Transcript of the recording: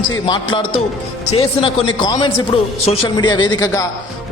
మాట్లాడుతూ చేసిన కొన్ని కామెంట్స్ ఇప్పుడు సోషల్ మీడియా వేదికగా.